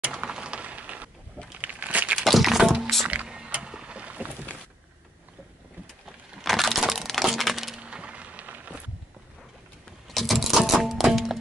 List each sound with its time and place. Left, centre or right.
0.0 s a sound: right
1.6 s crumpling: right
2.1 s music: centre
3.3 s music: centre
3.6 s boat: centre
6.4 s crack: centre
7.8 s a sound: right
10.0 s music: centre